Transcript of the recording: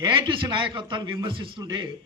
AITUC నాయకత్వాన్ని విమర్శిస్తుంటే.